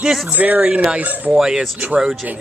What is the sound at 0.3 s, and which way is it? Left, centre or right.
Speech, right.